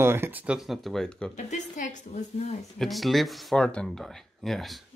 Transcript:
That's not the way it goes. But this text was nice. Right? It's live, fart and die. Yes.